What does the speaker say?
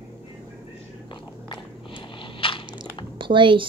Place.